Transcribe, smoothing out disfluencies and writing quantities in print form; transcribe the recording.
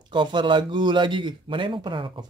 Cover lagu lagi. Mana emang pernah cover?